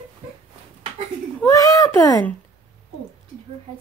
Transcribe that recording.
What happened? Oh, did her head